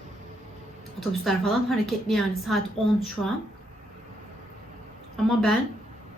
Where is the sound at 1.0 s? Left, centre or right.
Centre.